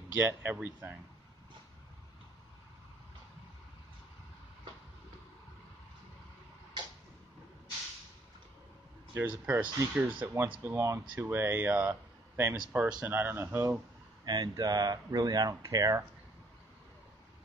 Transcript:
Get everything. There's a pair of sneakers that once belonged to a famous person, I don't know who, and really I don't care.